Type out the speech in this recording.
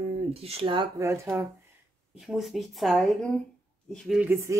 Die Schlagwörter, ich muss mich zeigen, ich will gesehen.